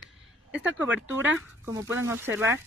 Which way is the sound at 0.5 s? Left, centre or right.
Centre.